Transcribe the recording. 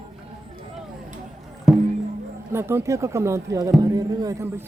นักท่องเที่ยวก็กำลังทยอยกันมาเรื่อยๆท่านผู้ช